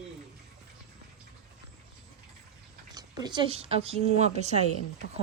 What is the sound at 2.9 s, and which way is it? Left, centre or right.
Speech, centre.